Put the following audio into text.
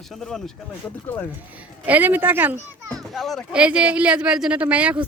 সুন্দর মানুষ, কালা কত কালা। এই যে আমি তাকান, এই যে ইলিয়াস ভাইয়ের জন্য একটা মাইয়া।